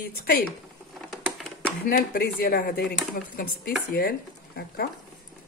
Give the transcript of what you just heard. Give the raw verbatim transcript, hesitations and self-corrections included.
ثقيل. هنا ال prise ديالها دايرين كيما قلت لكم spécial هكا.